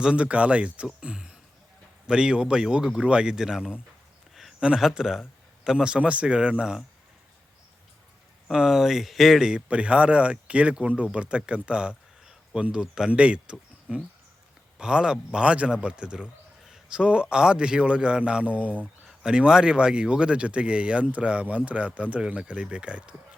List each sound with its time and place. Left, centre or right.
0.0 s speech: centre
8.4 s speech: centre